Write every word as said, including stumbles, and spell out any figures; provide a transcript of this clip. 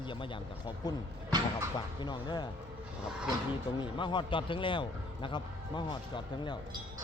เยี่ยมมายามกับขอบคุณนะครับฝากพี่น้องเด้อนะครับพื้นที่ตรงนี้มาฮอดจอดถึงแล้วนะครับ มาฮอดจอดถึงแล้ว